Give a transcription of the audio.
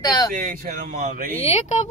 इससे शर्म आ गई। ये कब?